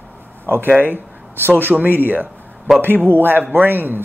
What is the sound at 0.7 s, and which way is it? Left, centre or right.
A man's voice, right.